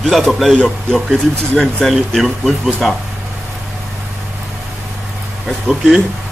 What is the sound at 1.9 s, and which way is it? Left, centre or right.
Speech, centre.